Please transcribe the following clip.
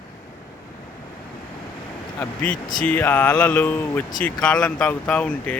ఆ బీచ్, ఆ అలలు వచ్చి కాళ్ళని తాగుతూ ఉంటే.